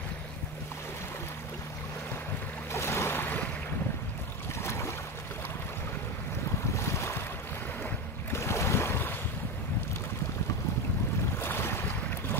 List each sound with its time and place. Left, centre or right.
2.7 s boat: left
4.6 s boat: left
6.7 s boat: left
8.3 s boat: left
11.4 s boat: left